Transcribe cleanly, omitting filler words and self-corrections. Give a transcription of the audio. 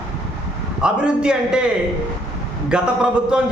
అభివృద్ధి అంటే గత ప్రభుత్వం.